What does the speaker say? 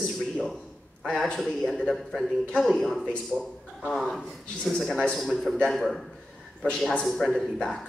Is real. I actually ended up friending Kelly on Facebook. She seems like a nice woman from Denver, but she hasn't friended me back.